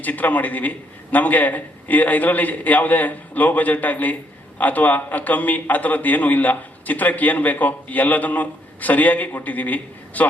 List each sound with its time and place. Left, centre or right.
0.0 s a man's voice: left